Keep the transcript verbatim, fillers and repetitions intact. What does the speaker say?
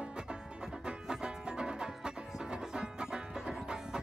(no speech)